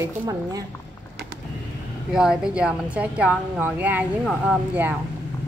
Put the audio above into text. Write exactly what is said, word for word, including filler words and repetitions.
Của mình nha. Rồi bây giờ mình sẽ cho ngò gai với ngò ôm vào.